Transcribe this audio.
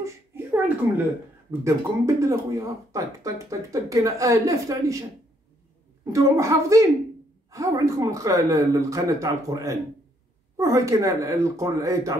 هي عندكم قدامكم، بدل أخويا، طاك طاك طاك طاك، كاين الاف تاع les chaînes، أنتم محافظين. ها عندكم القناة تاع القرآن، روحوا كاين الايه تاع.